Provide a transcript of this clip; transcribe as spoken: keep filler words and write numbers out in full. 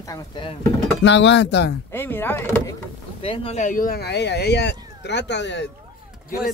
Ustedes. No aguantan. Ey, mira, es que ustedes no le ayudan a ella. Ella trata de... Yo le